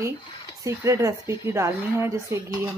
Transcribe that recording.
Secret recipe की डालनी है, जिससे घी।